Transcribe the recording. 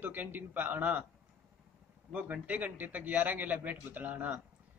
तो कैंटीन पे आणा, वो घंटे घंटे तक यारां गेल्या बैठ बतलाणा।